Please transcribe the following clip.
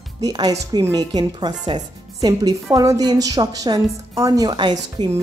the ice cream making process. Simply follow the instructions on your ice cream.